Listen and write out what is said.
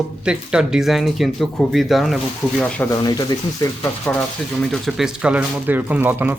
প্রত্যেকটা ডিজাইনই কিন্তু খুবই দারুণ এবং খুবই অসাধারণ। এটা দেখুন সেলফ কাজ করা আছে, জমিটা হচ্ছে পেস্ট কালারের মধ্যে এরকম লতানো।